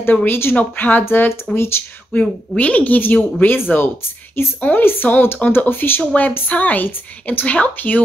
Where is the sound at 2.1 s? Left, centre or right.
Left.